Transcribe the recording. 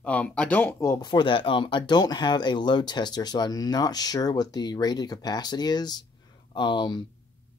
I don't, well, before that, I don't have a load tester, so I'm not sure what the rated capacity is.